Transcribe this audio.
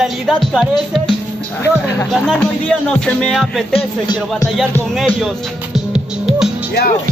Realidad careces. Brother, ganar hoy día no se me apetece, quiero batallar con ellos.